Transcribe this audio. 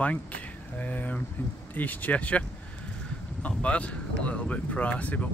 Bank in East Cheshire. Not bad, a little bit pricey, but